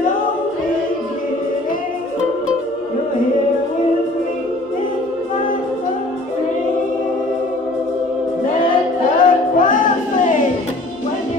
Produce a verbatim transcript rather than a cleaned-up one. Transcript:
No beginning. You're here with me, it's like a dream. Let the choir sing. When you